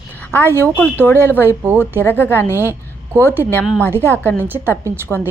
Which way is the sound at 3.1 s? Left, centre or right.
Right.